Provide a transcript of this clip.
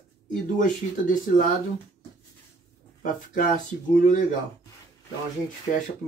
E duas fitas desse lado para ficar seguro legal. Então a gente fecha.